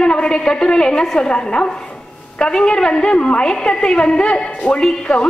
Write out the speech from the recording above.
அவருடைய கட்டுரையில என்ன சொல்றாருன்னா, கவிஞர் வந்து மயக்கத்தை வந்து ஒழிக்கவும்.